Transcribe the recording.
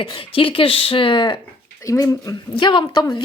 Тільки ж я вам там.